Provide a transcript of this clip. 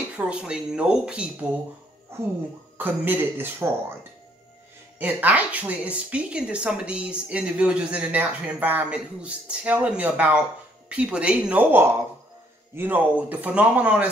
Personally know people who committed this fraud. And actually, in speaking to some of these individuals in the natural environment who's telling me about people they know of, you know, the phenomenon.